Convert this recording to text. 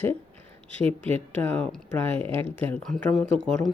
সেই প্লেটটা প্রায় 1-1.5 ঘন্টার মতো গরম।